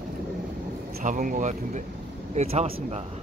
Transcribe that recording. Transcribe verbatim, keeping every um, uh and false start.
잡은 것 같은데, 예, 잡았습니다.